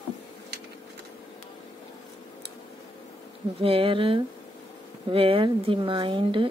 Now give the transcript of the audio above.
Where the mind